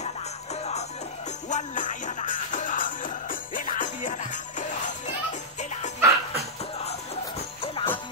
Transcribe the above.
ولع يلع، العب يلع، العب يلع، العب.